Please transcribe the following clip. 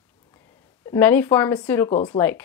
Many pharmaceuticals like